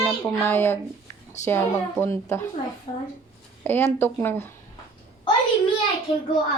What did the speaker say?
Na pumayag siya magpunta. Where's my phone? Ayan, tok na. Only me, I can go out.